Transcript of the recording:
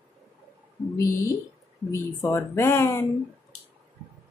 V, V for van.